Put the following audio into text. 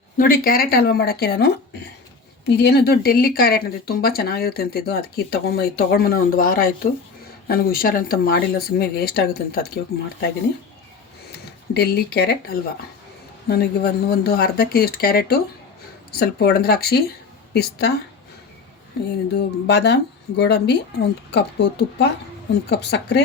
ನೋಡಿ, ಕ್ಯಾರೆಟ್ ಹಲ್ವ ಮಾಡೋಕ್ಕೆ ನಾನು ಇದೇನದು ಡೆಲ್ಲಿ ಕ್ಯಾರೆಟ್ ಅಂತ ತುಂಬ ಚೆನ್ನಾಗಿರುತ್ತೆ ಅಂತಿದ್ದು. ಅದಕ್ಕೆ ತೊಗೊಂಡ್ಬಂದು ಒಂದು ವಾರ ಆಯಿತು. ನನಗೆ ಹುಷಾರಂತ ಮಾಡಿಲ್ಲ, ಸುಮ್ಮನೆ ವೇಸ್ಟ್ ಆಗುತ್ತೆ ಅಂತ ಅದಕ್ಕೆ ಇವಾಗ ಮಾಡ್ತಾಯಿದ್ದೀನಿ. ಡೆಲ್ಲಿ ಕ್ಯಾರೆಟ್ ಹಲ್ವ. ನನಗೆ ಒಂದು ಅರ್ಧ ಕೆಜಿಯಷ್ಟು ಕ್ಯಾರೆಟು, ಸ್ವಲ್ಪ ಒಣದ್ರಾಕ್ಷಿ, ಪಿಸ್ತಾ, ಇದು ಬಾದಾಮ್, ಗೋಡಂಬಿ, ಒಂದು ಕಪ್ಪು ತುಪ್ಪ, ಒಂದು ಕಪ್ ಸಕ್ಕರೆ.